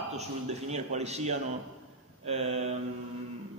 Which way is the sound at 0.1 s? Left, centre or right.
Right.